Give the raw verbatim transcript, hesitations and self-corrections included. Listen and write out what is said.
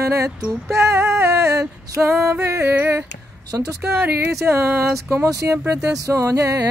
Eres tu piel suave, son tus caricias como siempre te soñé.